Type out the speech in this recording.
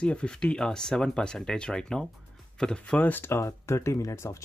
See a 57% right now for the first 30 minutes of.